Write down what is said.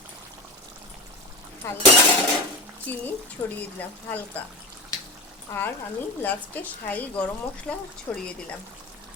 হালকা চিনি ছড়িয়ে দিলাম হালকা। আর আমি লাস্টে শাহি গরম মশলা ছড়িয়ে দিলাম।